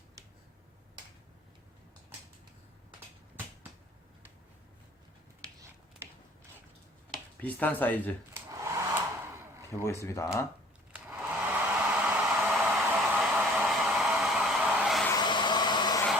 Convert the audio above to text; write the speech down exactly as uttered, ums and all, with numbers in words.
비슷한 사이즈 해보겠습니다.